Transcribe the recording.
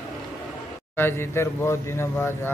Guys इधर बहुत दिनों बाद।